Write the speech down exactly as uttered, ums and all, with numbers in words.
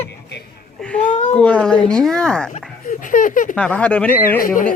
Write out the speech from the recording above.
กลัวอะไรเนี่ย มาป้าเดินมานี่เออเดินมานี่